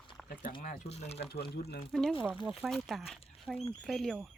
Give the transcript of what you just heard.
กระจังหน้าชุดหนึ่งกันชนชุดหนึ่ง มันยังออกว่าไฟตา ไฟเลี้ยว